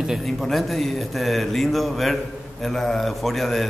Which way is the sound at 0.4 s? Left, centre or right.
Centre.